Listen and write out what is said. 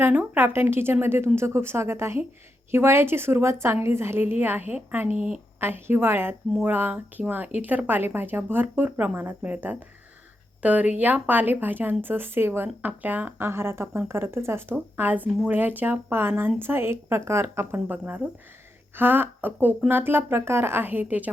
मित्रांनो, craft and किचनमध्ये तुमचं खूप स्वागत आहे. हिवाळ्याची सुरुवात चांगली झालेली आहे आणि हिवाळ्यात मुळा किंवा इतर पालेभाज्या भरपूर प्रमाणात मिळतात. तर या पालेभाज्यांचं सेवन आपल्या आहारात आपण करतच असतो. आज मुळ्याच्या पानांचा एक प्रकार आपण बघणार आहोत. हा कोकणातला प्रकार आहे. त्याच्या.